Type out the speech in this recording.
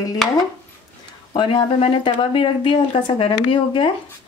लिया है और यहाँ पे मैंने तवा भी रख दिया, हल्का सा गर्म भी हो गया है।